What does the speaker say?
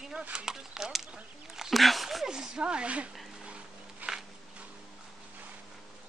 You not see this far? No. This is far.